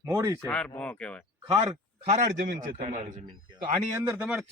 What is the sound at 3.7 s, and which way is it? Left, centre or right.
Speech, right.